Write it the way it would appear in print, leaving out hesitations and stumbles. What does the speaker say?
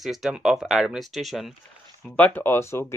System of administration, but also